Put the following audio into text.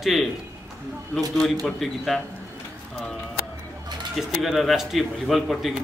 राष्ट्रिय लोकदोहोरी प्रतियोगिता, त्यस्तै गरेर राष्ट्रिय भलिबल प्रतियोगिता।